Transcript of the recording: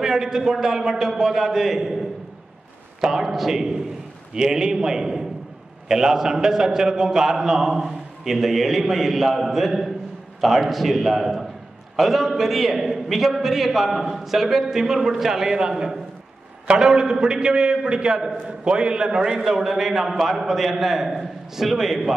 அடித்துக் கொண்டால் மட்டும் போதாது, தாழ்ச்சி, எளிமை. எல்லா சண்டை சச்சரவுக்கும் காரணம் இந்த எளிமை இல்லாதது, தாழ்ச்சி இல்லாதது. அதுதான் பெரிய, மிகப்பெரிய காரணம். சில பேர் திமிர் பிடிச்சு அலையிறாங்க. கடவுளுக்கு பிடிக்கவே பிடிக்காது. கோயில்ல நுழைந்த உடனே நாம் பார்ப்பது என்ன? சிலுவையை.